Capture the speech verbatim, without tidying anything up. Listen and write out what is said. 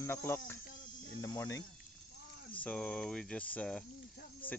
O'clock in the morning. So we just uh, sit.